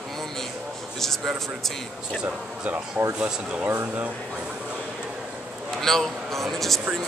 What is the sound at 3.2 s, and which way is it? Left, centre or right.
Speech, centre.